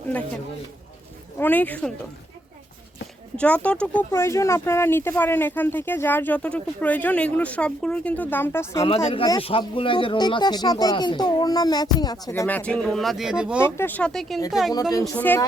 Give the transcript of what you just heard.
দেখেন অনেক সুন্দর। যতটুকু প্রয়োজন আপনারা নিতে পারেন এখান থেকে, যার যতটুকু প্রয়োজন। এগুলো সবগুলোর কিন্তু দামটা সেম থাকবে। আমাদের কাছে সবগুলো এই যে রোলনা সেটিং প্রত্যেকটার সাথে করা আছে। কিন্তু ওড়না ম্যাচিং আছে, দেখেন। ম্যাচিং রোলনা দিয়ে দিব। প্রত্যেকটার সাথে কিন্তু এতে কোনো টেনশন একদম সেট। নাই।